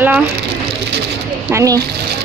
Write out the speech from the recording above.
Lah. Nak ni.